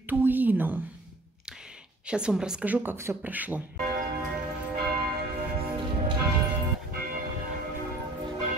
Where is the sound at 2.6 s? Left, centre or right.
Right.